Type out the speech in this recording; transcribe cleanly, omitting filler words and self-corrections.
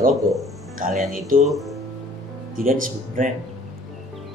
Logo, kalian itu tidak disebut brand.